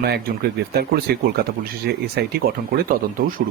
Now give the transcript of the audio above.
একজনকে গ্রেফতার করেছে কলকাতা পুলিশের এসআইটি গঠন করে তদন্তও শুরু।